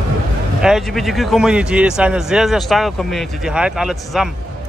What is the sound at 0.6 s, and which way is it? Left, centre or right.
A man's voice, centre.